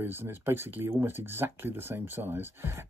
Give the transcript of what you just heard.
is, and it's basically almost exactly the same size.